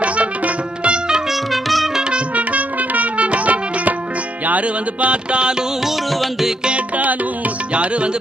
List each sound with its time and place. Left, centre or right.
0.8 s music: right
1.5 s music: centre
2.0 s music: right
2.3 s music: right
7.7 s music: right